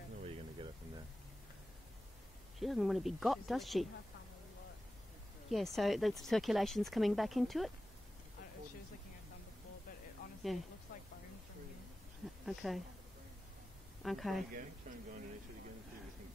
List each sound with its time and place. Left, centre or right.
2.6 s speech: centre
5.5 s speech: centre
10.5 s speech: centre
12.4 s speech: centre
14.0 s speech: centre
14.8 s speech: right